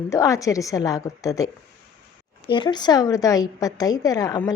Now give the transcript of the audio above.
ಆಚರಿಸಲಾಗುತ್ತದೆ. 2025ರ.